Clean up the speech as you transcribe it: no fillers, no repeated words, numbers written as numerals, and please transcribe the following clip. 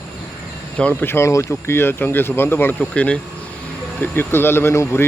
جان پچھان ہو چکی ہے، چنگے سمبندھ بن چکے نیں۔ تے اک گل مینوں بری۔